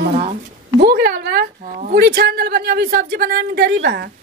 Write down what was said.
भूख लागल बा, पूरी छान दल बनी, अभी सब्जी बनाए में देरी बा।